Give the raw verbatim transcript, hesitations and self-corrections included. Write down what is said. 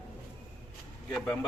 ಬೆಂಬಲ.